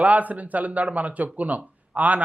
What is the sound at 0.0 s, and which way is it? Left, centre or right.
Speech, right.